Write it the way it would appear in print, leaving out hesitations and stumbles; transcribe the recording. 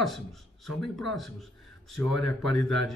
São bem próximos. Você olha a qualidade.